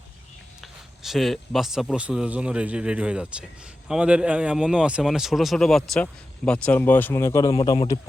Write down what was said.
সে বাচ্চা প্রস্তুতের জন্য ready ready হয়ে যাচ্ছে। আমাদের এমনও আছে, মানে ছোট ছোট বাচ্চা, বাচ্চার বয়স মনে করেন মোটামুটি।